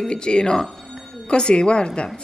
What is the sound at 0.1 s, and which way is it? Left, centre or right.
A woman's voice, left.